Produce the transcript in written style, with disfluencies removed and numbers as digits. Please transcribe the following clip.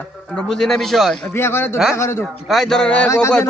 আমরা বুঝি না বিষয়। বিয়া করে দো, বিয়া করে দো। এই ধরো।